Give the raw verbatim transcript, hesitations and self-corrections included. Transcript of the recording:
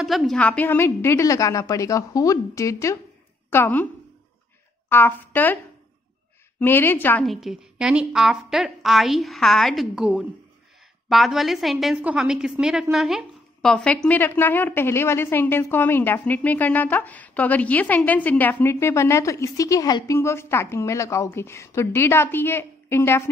मतलब यहाँ पे हमें डिड लगाना पड़ेगा। Who did come after मेरे जाने के, यानी after I had gone. बाद वाले सेंटेंस को हमें किस में रखना है, परफेक्ट में रखना है, और पहले वाले सेंटेंस को हमें इंडेफिनिट में करना था। तो अगर ये सेंटेंस इंडेफिनिट में बनना है तो इसी के helping verb starting में लगाओगे। तो डिड आती है इंडेफिनिट।